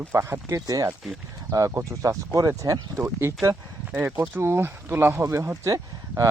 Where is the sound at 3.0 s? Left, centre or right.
Right.